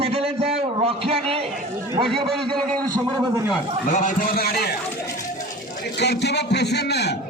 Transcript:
पाटील यांचा रॉकी आणि वजीर बैल दिले 100 रुपये, धन्यवाद. बघा, माझ्या गाडी आहे. आणि कर्तव्य प्रसन्न.